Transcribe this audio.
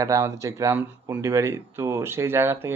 আমাদের যে গ্রাম পুন্ডিবাড়ি, তো সেই জায়গা থেকে।